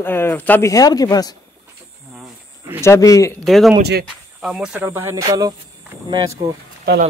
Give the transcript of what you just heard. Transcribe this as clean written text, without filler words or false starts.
चाबी है आपके पास? हाँ। चाबी दे दो मुझे, आप मोटरसाइकिल बाहर निकालो, मैं इसको ताला।